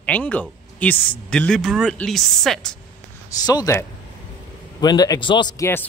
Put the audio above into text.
Angle is deliberately set so that when the exhaust gas